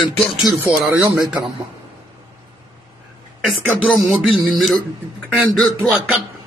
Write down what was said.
Torture fort rayon mais tanama. Escadron mobile numéro 1 2 3 4.